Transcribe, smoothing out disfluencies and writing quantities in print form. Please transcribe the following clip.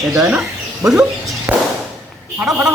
এটা হয় না বসু, ফাটা ফাটা।